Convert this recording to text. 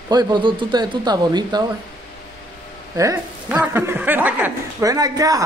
Oye, pero tú estás bonita hoy. ¿Eh? Ven acá, ven acá.